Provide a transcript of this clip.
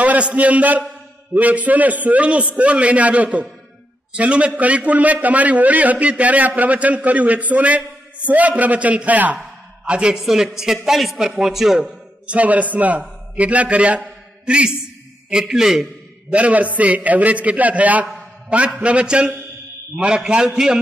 વર્ષની અંદર હું 116નું સ્કોર લઈને આવ્યો હતો. છેલ્લું મેં કરિકુલમાં તમારી ઓળી હતી ત્યારે આ પ્રવચન કર્યું. 116 પ્રવચન થયા. આજે 146 પર પહોંચ્યો. 6 વર્ષમાં કેટલા કર્યા? 30. એટલે દર વર્ષે એવરેજ કેટલા થયા? 5 પ્રવચન. મારા ખ્યાલથી.